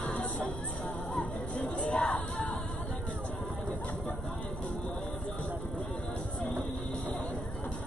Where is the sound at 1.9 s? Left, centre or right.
Left.